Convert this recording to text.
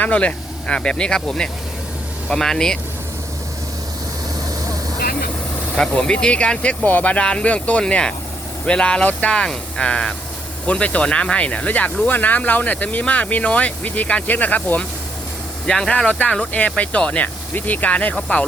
ำเราเลยแบบนี้ครับผมเนี่ย ประมาณนี้ ครับผมวิธีการเช็คบ่อบาดาลเบื้องต้นเนี่ย เวลาเราจ้าง คนไปเจาะน้ำให้เนี่ยเราอยากรู้ว่าน้ำเราเนี่ยจะมีมากมีน้อย วิธีการเช็คนะครับผม อย่างถ้าเราจ้างรถแอร์ไปเจาะเนี่ย วิธีการให้เขาเป่า